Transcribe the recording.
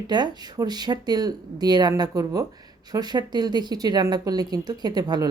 এটা সরিষার তেল দিয়ে রান্না করব। সরিষার তেল দিয়ে খিচুড়ি রান্না করলে কিন্তু খেতে ভালো।